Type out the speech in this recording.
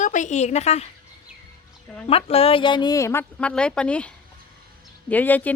ไปอีกนะคะ มัดเลยยายนี่มัดมัดเลยปะนี้ เดี๋ยวยายจิน